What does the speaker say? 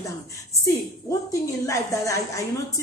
Down. See, one thing in life that I noticed.